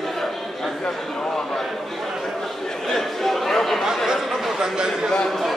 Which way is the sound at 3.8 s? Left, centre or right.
Centre.